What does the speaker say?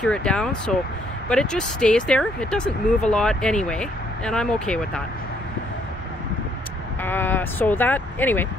It down, so, but it just stays there. It doesn't move a lot anyway, and I'm okay with that. So that, anyway,